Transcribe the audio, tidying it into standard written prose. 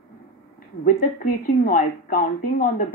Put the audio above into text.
With the screeching noise counting on the.